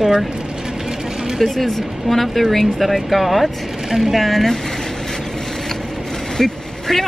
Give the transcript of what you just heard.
This is one of the rings that I got, and then we pretty